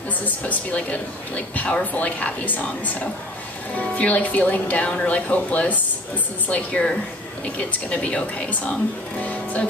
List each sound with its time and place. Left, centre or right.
0.2 s speech: left
9.2 s music: left